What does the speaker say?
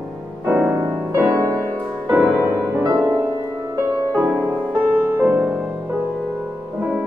(no speech)